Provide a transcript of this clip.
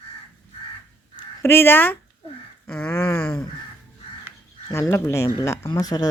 புரியுதா? ஆ, நல்ல பிள்ளை என் பிள்ளை. அம்மா சொல்கிறது.